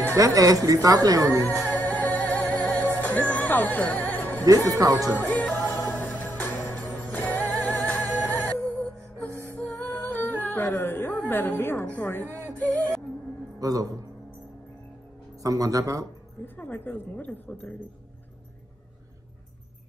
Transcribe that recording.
That's Ashley. Stop playing with me. This is culture. This is culture. Y'all better be on point. What's over? Something gonna jump out? It felt like it was more than 4:30.